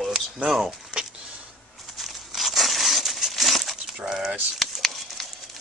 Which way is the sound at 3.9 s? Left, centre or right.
Centre.